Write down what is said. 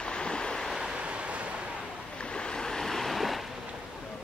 (no speech)